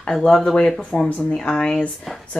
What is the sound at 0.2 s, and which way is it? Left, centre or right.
A woman's voice, centre.